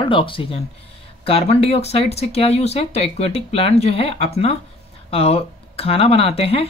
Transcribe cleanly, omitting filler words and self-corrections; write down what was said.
Oxygen. Carbon dioxide से क्या use है? तो एक्वेटिक प्लांट जो है अपना खाना बनाते हैं।